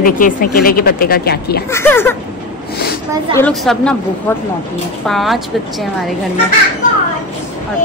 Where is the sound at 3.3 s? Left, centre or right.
Centre.